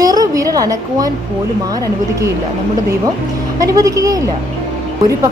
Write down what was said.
ചെറുവിരൽ അനക്കുവാൻ പോലും ആരനുവദിക്കുകയില്ല, നമ്മുടെ ദൈവം അനുവദിക്കുകയില്ല. ഒരു